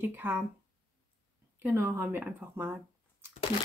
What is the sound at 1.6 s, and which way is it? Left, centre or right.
Speech, right.